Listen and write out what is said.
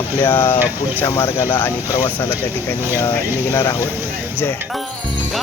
आपल्या पुढच्या मार्गाला आणि प्रवासाला त्या ठिकाणी निघणार आहोत. जय.